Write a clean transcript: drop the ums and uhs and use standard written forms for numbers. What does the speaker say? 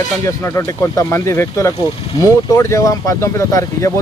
ప్రయత్నం చేస్తున్నటువంటి కొంతమంది వ్యక్తులకు మూతోడు జవాబు 19వ తారీఖు ఇవ్వబోతున్నాం.